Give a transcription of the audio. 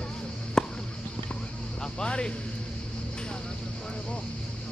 Αφάρι.